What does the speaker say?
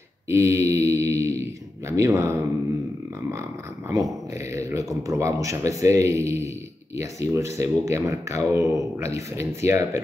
Y a mí, vamos, lo he comprobado muchas veces y ha sido el cebo que ha marcado la diferencia, pero.